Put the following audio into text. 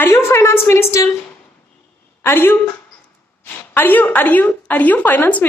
Are you finance minister? Are you finance?